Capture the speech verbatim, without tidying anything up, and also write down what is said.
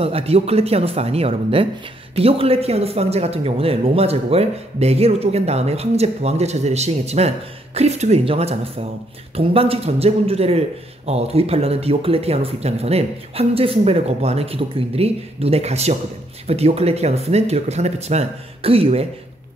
아, 디오클레티아누스 아니에요, 여러분들. 디오클레티아누스 황제 같은 경우는 로마 제국을 네 개로 쪼갠 다음에 황제 부황제 체제를 시행했지만 크리스토교 인정하지 않았어요. 동방식 전제군주제를 어, 도입하려는 디오클레티아누스 입장에서는 황제 숭배를 거부하는 기독교인들이 눈에 가시였거든. 그래서 디오클레티아누스는 기독교를 탄압했지만 그 이후에